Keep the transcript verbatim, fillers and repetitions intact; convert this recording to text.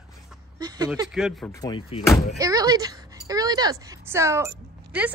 It looks good from twenty feet away. It really, it really does. So this